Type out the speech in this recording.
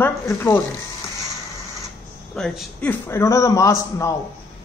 Time it closes. Right. If I don't have the mask now,